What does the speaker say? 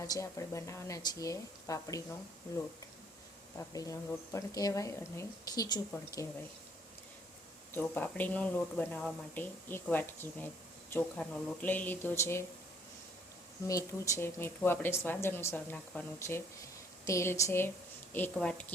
આજે આપણે બનાવવાના છીએ પાપડીનો લોટ. પાપડીનો લોટ પણ કહેવાય અને ખીચું પણ કહેવાય. તો પાપડીનો લોટ બનાવવા માટે એક વાટકી મેં ચોખાનો લોટ લઈ લીધો છે. મીઠું છે, મીઠું આપણે સ્વાદ અનુસાર નાખવાનું છે. તેલ છે એક વાટકી.